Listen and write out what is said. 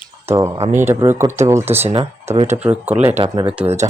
তো আমি এটা প্রয়োগ করতে বলতেছি না, তবে এটা প্রয়োগ করলে এটা আপনার ব্যক্তিগত।